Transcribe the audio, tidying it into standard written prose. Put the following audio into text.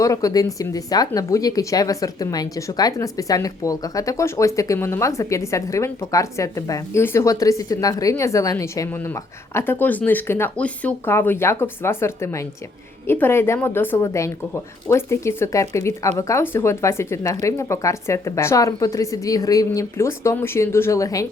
41,70 на будь-який чай в асортименті. Шукайте на спеціальних полках. А також ось такий Мономах за 50 гривень по картці АТБ. І усього 31 гривня зелений чай Мономах. А також знижки на усю каву Якобс в асортименті. І перейдемо до солоденького. Ось такі цукерки від АВК, усього 21 гривня по картці АТБ. Шарм по 32 гривні, плюс в тому, що він дуже легенький.